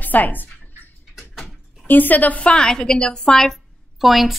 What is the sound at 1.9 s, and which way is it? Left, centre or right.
A woman's voice, left.